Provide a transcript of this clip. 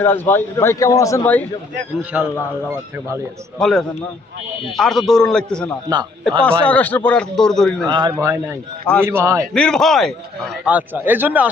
রাজ ভাই, ভাই কেমন আছেন ভাই? ইনশাল্লাহ, আল্লাহ থেকে ভালোই আছে। ভালো আছেন না? আর তো দৌড়ন লাগতেছে না? না। এই 5 আগস্টের পরে আর তো দৌড় দৌড়ি নেই। আর ভয় নাই, নির্ভয়। নির্ভয়। আচ্ছা, এই জন্য।